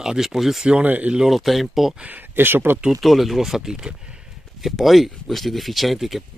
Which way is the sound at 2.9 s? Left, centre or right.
Centre.